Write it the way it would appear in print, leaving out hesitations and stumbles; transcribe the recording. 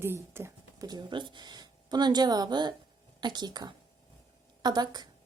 Biliyoruz. Bunun cevabı akika. Adak.